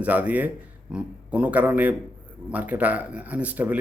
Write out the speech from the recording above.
যা দিয়ে কোনো কারণে মার্কেট আনস্টেবিলিটি।